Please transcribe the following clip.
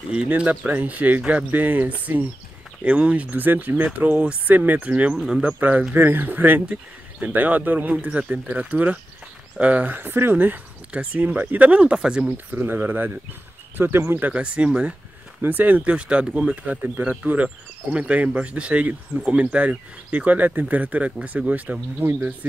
E nem dá para enxergar bem assim, em uns 200 metros ou 100 metros mesmo, não dá para ver em frente. Então eu adoro muito essa temperatura. Frio, né? Cacimba. E também não está fazendo muito frio, na verdade. Só tem muita cacimba, né? Não sei no teu estado como é que está a temperatura. Comenta aí embaixo, deixa aí no comentário. E qual é a temperatura que você gosta muito assim.